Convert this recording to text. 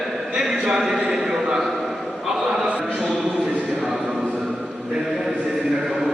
Ne mücadele ediyorlar. Allah Resulü olduğumuz tesbihatımızı dergâh izzetinde kabul.